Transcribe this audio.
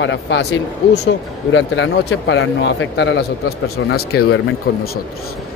Para fácil uso durante la noche para no afectar a las otras personas que duermen con nosotros.